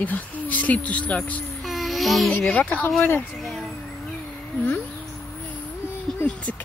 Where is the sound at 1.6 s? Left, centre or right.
Centre.